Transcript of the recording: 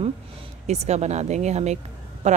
इसका बना देंगे हम एक।